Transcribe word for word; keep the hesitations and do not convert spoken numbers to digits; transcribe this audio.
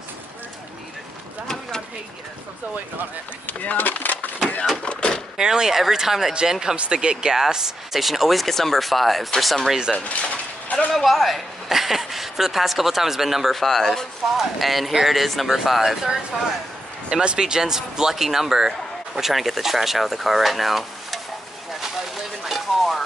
I need it. I haven't got paid yet, so I'm still waiting on it. Yeah. Yeah. Apparently, every time that Jen comes to get gas, station always gets number five for some reason. I don't know why. For the past couple times, it's been number five. Always five. And here it is, number five. Third time. It must be Jen's lucky number. We're trying to get the trash out of the car right now. Yes, I live in my car.